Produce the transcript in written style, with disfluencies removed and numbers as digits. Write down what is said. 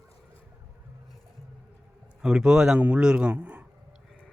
அப்படி போகாது, அங்கே முள் இருக்கும்.